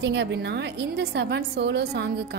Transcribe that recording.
அப்படின்னா இந்த 7 சோலோ சாங்குக்கான.